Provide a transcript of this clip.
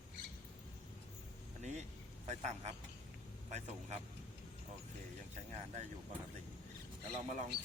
อันนี้ไฟต่ำครับ ไฟสูงครับ โอเค ยังใช้งานได้อยู่ปกติเดี๋ยวเรามาลอง